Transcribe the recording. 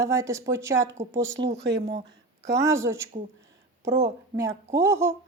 Давайте спочатку послухаємо казочку про м'якого.